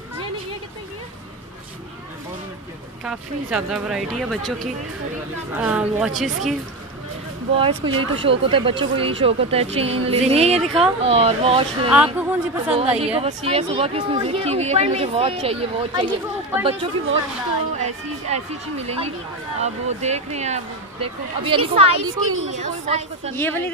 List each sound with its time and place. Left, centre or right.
3.0 s speech: centre
7.5 s speech: centre
10.6 s speech: centre
11.1 s speech: centre
11.9 s speech: centre
12.7 s speech: centre
23.3 s speech: centre